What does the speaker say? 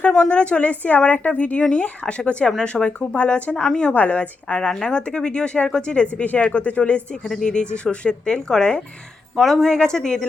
নমস্কার বন্ধুরা, চলে এসেছি আবার একটা ভিডিও নিয়ে। আশা করছি আপনারা সবাই খুব ভালো আছেন, আমিও ভালো আছি। আর রান্নাঘর থেকে ভিডিও শেয়ার করছি, রেসিপি শেয়ার করতে চলে এসেছি। এখানে দিয়ে দিয়েছি সর্ষের তেল, কড়াইয়ে গরম হয়ে গেছে, দিয়ে দিলাম।